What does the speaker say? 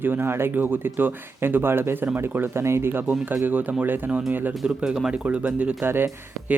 ಜೀವನ ಹಾಳಾಗಿ ಹೋಗುತ್ತಿತ್ತು ಎಂದು ಬಹಳ ಬೇಸರ ಮಾಡಿಕೊಳ್ಳುತ್ತಾನೆ. ಇದೀಗ ಭೂಮಿಕಾಗೆ ಗೌತಮ್ ಒಳ್ಳೆಯತನವನ್ನು ಎಲ್ಲರೂ ದುರುಪಯೋಗ ಮಾಡಿಕೊಳ್ಳಲು ಬಂದಿರುತ್ತಾರೆ.